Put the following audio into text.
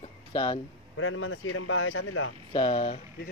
Saan? Wala naman nasirang bahay sa nila. Sa Dito.